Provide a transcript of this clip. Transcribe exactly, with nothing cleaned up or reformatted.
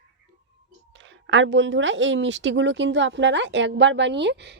আর বন্ধুরা, এই মিষ্টিগুলো কিন্তু আপনারা একবার বানিয়ে